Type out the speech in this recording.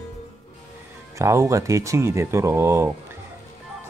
좌우가 대칭이 되도록.